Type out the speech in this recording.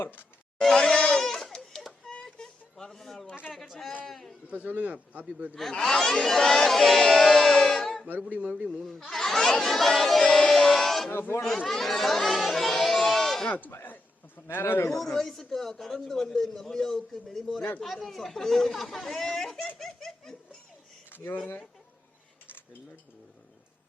இப்போ சொல்லுங்க happy birthday. மறுபடியும் மறுபடியும் மூணு. 100 வயசுக்கு கடந்து வந்த எங்க அம்மையாவுக்கு many more. இங்க பாருங்க. எல்லாரும்.